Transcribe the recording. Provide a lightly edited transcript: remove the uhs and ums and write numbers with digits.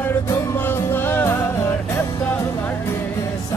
Dumanlar hep dağları.